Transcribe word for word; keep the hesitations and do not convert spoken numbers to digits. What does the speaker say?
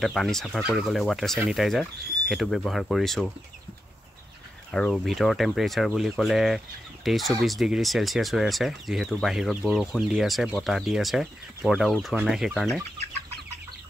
পানী চাফা কৰিবলৈ ৱাটাৰ চেনিটাইজাৰ, সেইটো ব্যৱহাৰ কৰিছোঁ। আৰু ভিতৰৰ টেম্পাৰেচাৰ বুলি ক'লে তেইছ চৌবিছ ডিগ্ৰী চেলচিয়াছ হৈ আছে, যিহেতু বাহিৰত বৰষুণ দি আছে, বতাহ দি আছে, পৰ্দাও উঠোৱা নাই সেইকাৰণে।